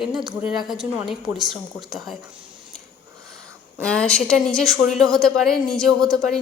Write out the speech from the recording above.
না ধরে রাখার জন্য অনেক পরিশ্রম করতে হয়। সেটা নিজের শরীরও হতে পারে, নিজেও হতে পারে।